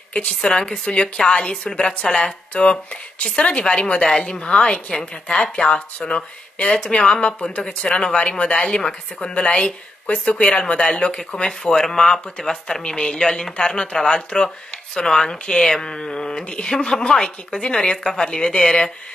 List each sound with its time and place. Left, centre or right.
0.3 s speech: centre